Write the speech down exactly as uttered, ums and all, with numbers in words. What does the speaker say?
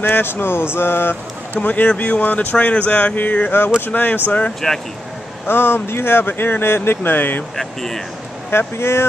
Nationals. Uh, come and interview one of the trainers out here. Uh, what's your name, sir? Jackie. Um, do you have an internet nickname? Happy M. Happy M.